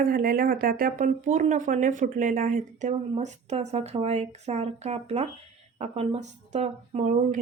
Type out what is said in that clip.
झालेल्या होत्या त्या पण पूर्णपणे फुटलेल्या आहेत. तेव्हा मस्त असा खवा एकसारखा आपला आपण मस्त मळून.